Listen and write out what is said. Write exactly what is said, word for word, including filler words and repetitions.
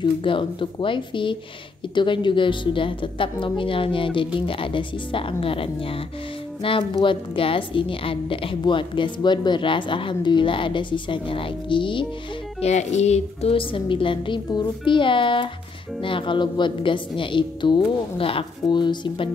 Juga untuk wifi itu kan juga sudah tetap nominalnya, jadi nggak ada sisa anggarannya. Nah, buat gas ini ada, eh buat gas, buat beras alhamdulillah ada sisanya lagi, yaitu sembilan ribu rupiah. Nah, kalau buat gasnya itu nggak aku simpan.